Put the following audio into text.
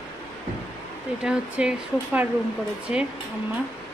তো এটা হচ্ছে সোফার রুম করেছে আম্মা।